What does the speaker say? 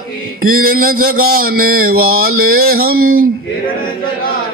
किरण जगाने वाले हम।